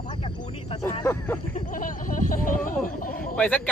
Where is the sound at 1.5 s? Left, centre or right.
Left.